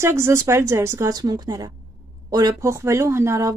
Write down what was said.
Զսպել ձեր զգացմունքները։ Օրը փոխվելու հնարավորություն։